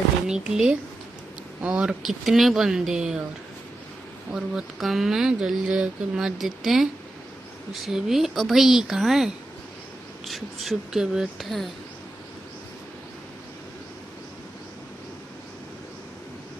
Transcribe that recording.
देने के लिए। और कितने बंदे हैं और बहुत कम है, जल्दी जाके मार देते हैं उसे भी। और भाई ये कहाँ है, छुप छुप के बैठा है।